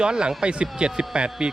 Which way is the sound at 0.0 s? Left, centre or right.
Right.